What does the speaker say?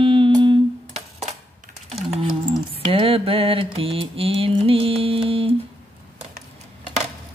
Seperti ini.